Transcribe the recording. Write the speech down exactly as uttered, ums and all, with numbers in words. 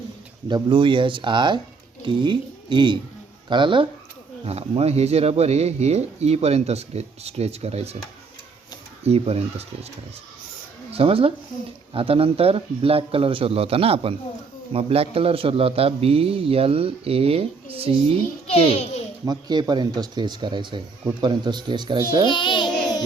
W H I T E. कळालं? हां, मग हे जे रबर आहे, हे ईपर्यंत स्ट्रेच स्ट्रेच करायचं, ईपर्यंत स्ट्रेच करायचं. समजलं? आता नंतर ब्लॅक कलर शोधला होता ना आपण? मग ब्लॅक कलर शोधला होता B L A C K. मग केपर्यंत स्ट्रेच करायचं आहे. कुठपर्यंत स्ट्रेच करायचं आहे?